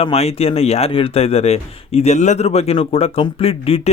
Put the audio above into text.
ಮಾಹಿತಿಯನ್ನು ಯಾರು ಹೇಳ್ತಾ ಇದ್ದಾರೆ, ಇದೆಲ್ಲದ್ರ ಬಗ್ಗೆನೂ ಕೂಡ ಕಂಪ್ಲೀಟ್ ಡೀಟೇಲ್.